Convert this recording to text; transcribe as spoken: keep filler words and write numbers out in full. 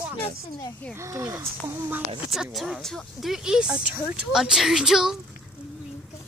Nest in there. Here, give me this. Oh my, it's a turtle. There is a turtle? A turtle? Oh my.